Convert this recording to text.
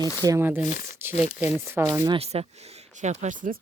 Kıyamadığınız çilekleriniz falan varsa şey yaparsınız.